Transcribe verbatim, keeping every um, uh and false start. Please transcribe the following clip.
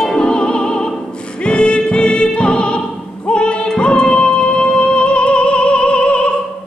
חיכית כל כך.